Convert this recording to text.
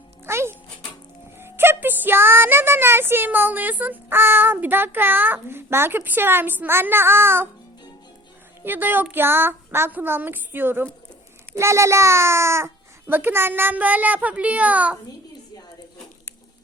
Ay. Köpüş ya, neden her şeyimi alıyorsun? Aa, bir dakika ya. Ben köpüşe vermiştim. Anne al. Ya da yok ya. Ben kullanmak istiyorum. La la la. Bakın annem böyle yapabiliyor.